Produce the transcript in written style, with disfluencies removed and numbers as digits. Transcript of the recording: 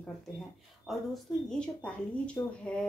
करते हैं। और दोस्तों ये जो पहली जो है।